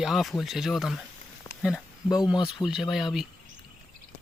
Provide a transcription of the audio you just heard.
આ ફૂલ છે, જો તમે, હે ને, બહુ મસ્ત ફૂલ છે ભાઈ આ બી.